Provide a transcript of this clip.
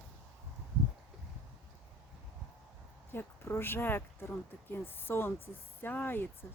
Як прожектором таким сонце сяє, це.